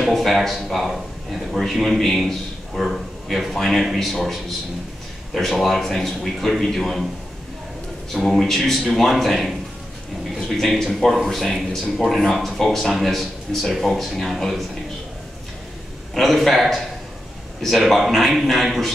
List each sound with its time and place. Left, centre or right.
0.0 s speech: centre
8.1 s speech: centre
16.2 s speech: centre